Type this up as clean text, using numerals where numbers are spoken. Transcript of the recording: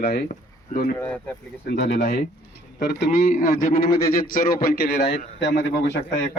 आहे. दोन वेळा याचं ॲप्लिकेशन झालेलं आहे. तर तुम्ही जमिनीमध्ये जे चर ओपन केलेले आहेत, त्यामध्ये बघू शकता एका.